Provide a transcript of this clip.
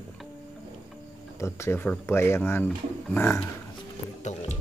Atau driver bayangan. Nah, seperti itu.